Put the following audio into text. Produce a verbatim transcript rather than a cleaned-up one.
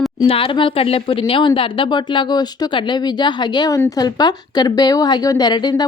Normal ಕಡಲೆಪುರಿನೇ. ಒಂದು ಅರ್ಧ ಬಾಟ್ಲಾಗುವಷ್ಟು ಕಡಲೆ ಬೀಜ, ಹಾಗೆ ಒಂದು ಸ್ವಲ್ಪ ಕರಿಬೇವು, ಹಾಗೆ ಒಂದು ಎರಡರಿಂದ.